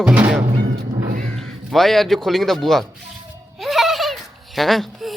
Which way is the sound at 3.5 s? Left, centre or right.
Centre.